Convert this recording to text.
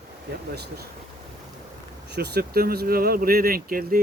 Yaklaştır. Şu sıktığımız vidalar buraya denk geldi.